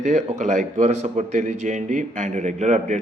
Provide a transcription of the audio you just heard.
ఒక లైక్ ద్వారా సపోర్ట్ తెలియజేయండి. And regular update.